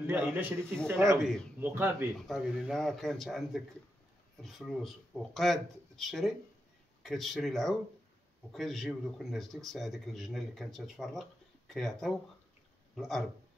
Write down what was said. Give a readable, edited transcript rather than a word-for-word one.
الا شريتي انت العود مقابل. مقابل الا كانت عندك الفلوس وقاد تشري، كتشري العود وكتجيو دوك الناس ديك الساعة، ديك اللجنة اللي كانت تتفرق كيعطيوك الأرض.